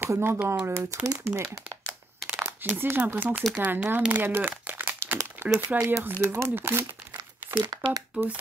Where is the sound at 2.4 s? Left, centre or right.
Right.